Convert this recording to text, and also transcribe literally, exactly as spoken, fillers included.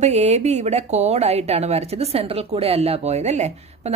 അപ്പൊ A B ഇവിടെ കോഡായിട്ടാണ് വരച്ചത്, സെൻട്രൽ കൂടെ അല്ല പോയത് അല്ലേ? അപ്പൊ.